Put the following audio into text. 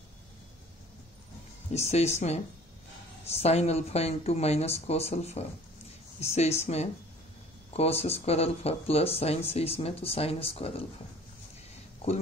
इससे इसमें sine alpha into minus cos alpha, इससे इसमें cos square alpha plus sine से इसमें तो sine square alpha. कुल।